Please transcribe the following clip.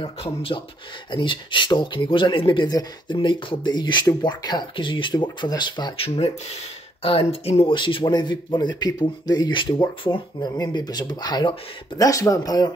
Comes up and he's stalking. He goes into maybe the nightclub that he used to work at, because he used to work for this faction, right? And he notices one of the people that he used to work for, maybe it was a bit higher up, but this vampire